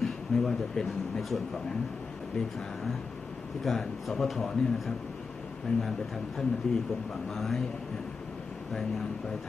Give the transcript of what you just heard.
ไม่ว่าจะเป็นในส่วนของเลขาธิการสพทเนี่ยนะครับ รายงานไปทางท่านอธิบดีกรมป่าไม้ รายงานไป